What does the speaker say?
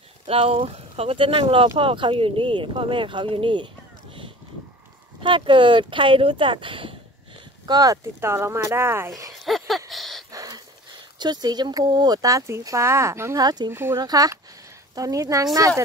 เขาก็จะนั่งรอพ่อเขาอยู่นี่ พ่อแม่เขาอยู่นี่ ถ้าเกิดใครรู้จักก็ติดต่อเรามาได้ ชุดสีชมพู ตาสีฟ้า รองเท้าสีชมพูนะคะ ตอนนี้นางน่าจะ